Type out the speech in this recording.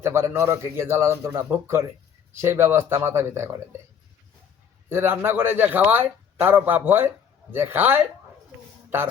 পারে, নরকে গিয়ে জ্বালা যন্ত্রণা ভোগ করে, সেই ব্যবস্থা মাথা পিতা করে দেয়। যে রান্না করে যে খাওয়ায় তারও পাপ হয়, যে খায় তার।